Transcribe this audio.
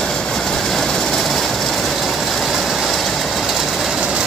(no speech)